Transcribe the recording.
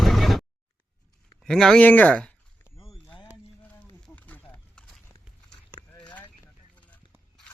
எங்க அவங்க எங்க?